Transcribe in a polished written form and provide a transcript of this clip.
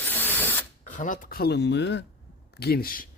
Kanat kalınlığı geniş.